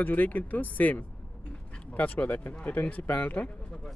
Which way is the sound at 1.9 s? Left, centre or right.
Left.